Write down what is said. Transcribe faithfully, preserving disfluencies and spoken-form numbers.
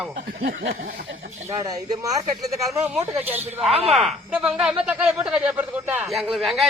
என்னடா இது மார்க்கெட்ல இந்த கிளம்ப மூட்டை கட்டி அனுப்பிடுவாங்க. ஆமா. இந்த வெங்காயமா தக்காளி மூட்டை கட்டி அனுப்புறது கூட்டா. எங்களுக்கு வெங்காயம்.